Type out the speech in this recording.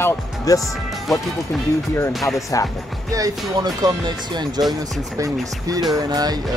This, what people can do here and how this happened. Yeah, if you want to come next year and join us in Spain with Peter and I,